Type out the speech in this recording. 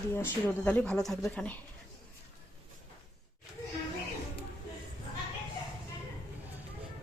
দিয়ে আসি রোদে, তাহলে ভালো থাকবে এখানে।